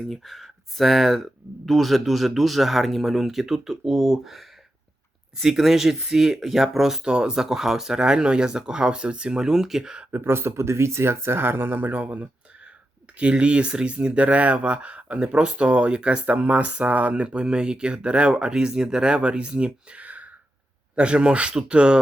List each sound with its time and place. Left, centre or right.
0.1 s speech: centre
7.0 s speech: right
7.3 s speech: centre
9.5 s speech: centre
10.1 s speech: right
11.9 s speech: right
13.1 s speech: right
20.9 s speech: right